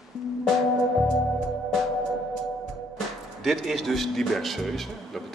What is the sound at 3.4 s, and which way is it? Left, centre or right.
A man's voice, centre.